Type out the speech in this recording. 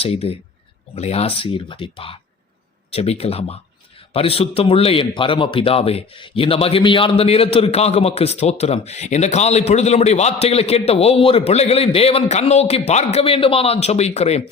செய்து உங்களை ஆசீர்வதிப்பார். ஜெபிக்கலாமா? பரிசுத்தமுள்ள என் பரம பிதாவே, இந்த மகிமையான நேரத்திற்காக உமக்கு ஸ்தோத்திரம். இந்த காலை பொழுதில் உம்முடைய வார்த்தைகளை கேட்ட ஒவ்வொரு பிள்ளைகளையும் தேவன் கண்ணோக்கி பார்க்க வேண்டுமா நான் ஜெபிக்கிறேன்.